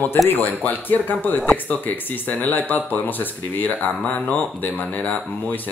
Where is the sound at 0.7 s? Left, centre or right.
Left.